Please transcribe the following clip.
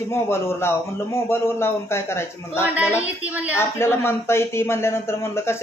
मोबाईलवर लावा. म्हणलं मोबाईलवर लावून काय करायचं म्हणलं, आपल्याला म्हणता येते म्हणल्यानंतर म्हणलं कशा.